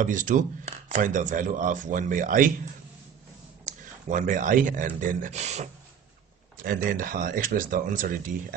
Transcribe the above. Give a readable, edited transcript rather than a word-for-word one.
Is to find the value of 1 by I, and then express the uncertainty.